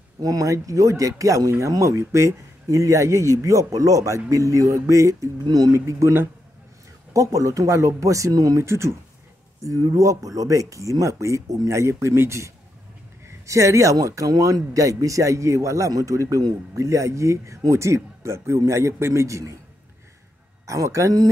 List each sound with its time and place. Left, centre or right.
0.2 s speech: right
5.4 s speech: right
8.6 s speech: right
20.6 s speech: right